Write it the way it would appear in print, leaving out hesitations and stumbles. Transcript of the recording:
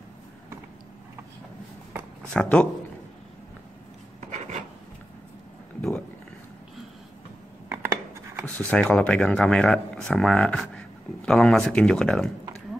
Satu, dua. Susah ya kalau pegang kamera sama, tolong masukin Jo ke dalam.